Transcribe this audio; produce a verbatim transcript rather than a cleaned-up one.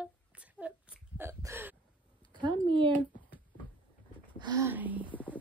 Come here. Hi.